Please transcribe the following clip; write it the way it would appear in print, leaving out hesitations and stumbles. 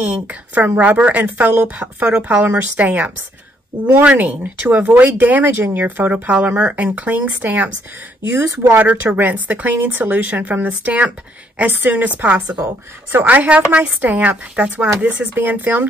Ink from rubber and photopolymer stamps. Warning, to avoid damaging your photopolymer and cling stamps, use water to rinse the cleaning solution from the stamp as soon as possible. So I have my stamp. That's why this is being filmed.